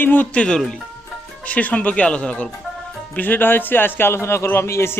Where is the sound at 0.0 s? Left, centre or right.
Left.